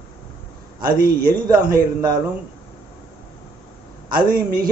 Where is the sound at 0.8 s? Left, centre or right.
Right.